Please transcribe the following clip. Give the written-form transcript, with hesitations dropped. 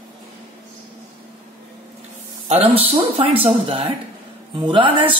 Aram soon finds out that Murad has